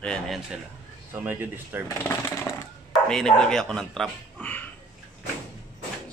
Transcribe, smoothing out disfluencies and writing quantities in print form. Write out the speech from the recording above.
Ayan sila. So medyo disturbed. May naglagay ako ng trap.